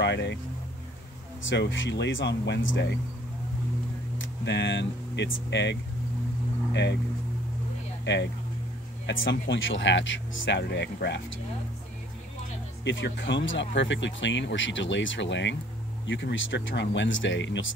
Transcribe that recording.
Friday. So if she lays on Wednesday, then it's egg, egg, egg. At some point she'll hatch. Saturday I can graft. If your comb's not perfectly clean or she delays her laying, you can restrict her on Wednesday and you'll